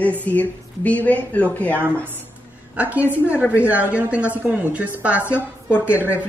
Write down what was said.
Decir, vive lo que amas. Aquí encima del refrigerador yo no tengo así como mucho espacio porque el refri